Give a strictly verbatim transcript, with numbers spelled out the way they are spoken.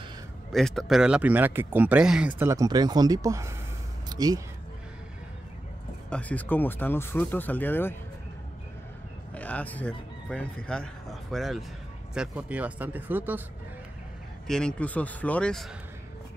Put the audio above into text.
Esta, pero es la primera que compré. Esta la compré en Home Depot. Y así es como están los frutos al día de hoy. Allá, si se pueden fijar, afuera el cerco tiene bastantes frutos. Tiene incluso flores.